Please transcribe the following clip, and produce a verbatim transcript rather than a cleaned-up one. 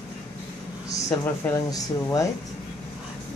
Silver fillings to white.